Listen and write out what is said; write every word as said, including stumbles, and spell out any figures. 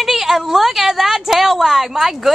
And look at that tail wag. My goodness.